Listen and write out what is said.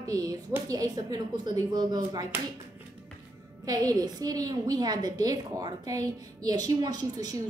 This. What's the Ace of Pentacles for the Virgos right quick? Okay, it is sitting. We have the Death card, okay? Yeah, she wants you to choose.